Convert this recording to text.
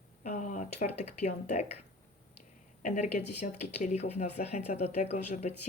Czwartek, piątek. Energia dziesiątki kielichów nas zachęca do tego, żeby